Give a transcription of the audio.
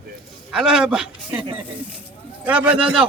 હાલો હે ભાઈ, એ ભાઈ દાદા.